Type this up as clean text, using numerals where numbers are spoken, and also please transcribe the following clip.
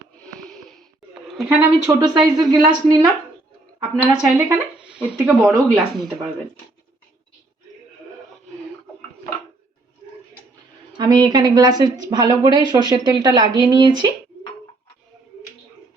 এখানে আমি ছোট সাইজের গ্লাস নিলাম, আপনারা চাইলে এখানে এর থেকে বড় গ্লাস নিতে পারবেন। আমি এখানে গ্লাসে ভালো করে সর্ষের তেলটা লাগিয়ে নিয়েছি।